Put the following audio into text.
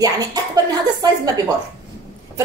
يعني أكبر من هذا ال size ما بيمر.